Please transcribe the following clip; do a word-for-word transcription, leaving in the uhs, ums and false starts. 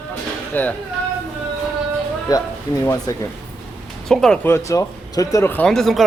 Yeah. Yeah, give me one second. 손가락 보였죠? 절대로 가운데 손가락.